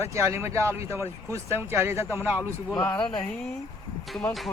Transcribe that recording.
40 એટલે આલવી તમારે ખુશ થાય, હું 40,000 તમને આલું છું, બોલો. મારે નહીં, તું મને.